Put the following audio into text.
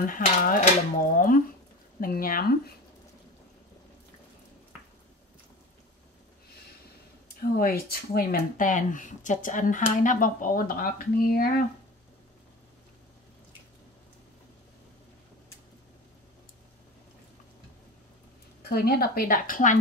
ហើយឲ្យល្មមនឹងញ៉ាំហើយឈ្ងុយមែនតែនចិត្តឆ្អិនហើយណាបងប្អូនទាំងអស់គ្នាឃើញទេដល់ពេលដាក់ខ្លាញ់។